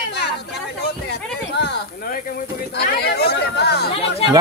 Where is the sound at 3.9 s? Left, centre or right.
Left.